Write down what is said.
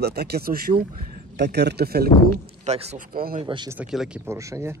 Tak, Jacusiu, tak kartofelku, tak słówko. No i właśnie jest takie lekkie poruszenie.